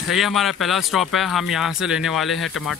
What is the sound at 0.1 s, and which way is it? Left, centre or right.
Speech, centre.